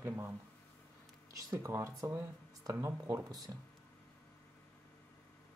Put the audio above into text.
Лиман. Часы кварцевые, в стальном корпусе.